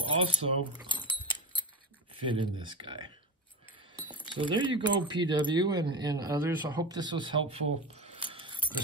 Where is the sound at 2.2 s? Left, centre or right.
Centre.